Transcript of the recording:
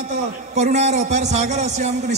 କରୁଣାର ଅପାର ସାଗର, ସେ ଆମକୁ।